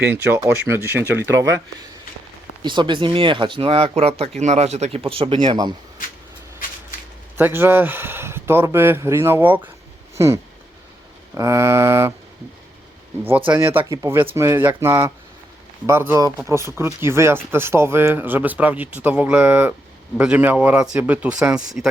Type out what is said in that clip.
5, 8, 10 litrowe i sobie z nimi jechać. No ja akurat takich na razie takiej potrzeby nie mam. Także torby Rhinowalk. W ocenie taki, powiedzmy, jak na bardzo po prostu krótki wyjazd testowy, żeby sprawdzić, czy to w ogóle będzie miało rację bytu, sens i tak.